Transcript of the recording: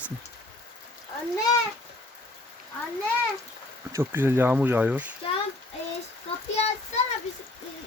Anne. Anne. Çok güzel yağmur yağıyor. Cam, kapıyı açsana biz.